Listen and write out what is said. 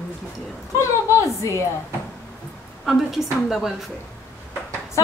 M kite antre. Kòman w poze a? Anben kisa m ta pral fè?